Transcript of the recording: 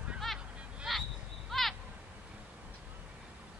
Left, left, left.